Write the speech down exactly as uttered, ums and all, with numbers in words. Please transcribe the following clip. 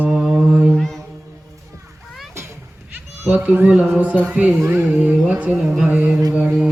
পথ ভোলা মুসাফির অচেনা ভাইয়ের বাড়ি।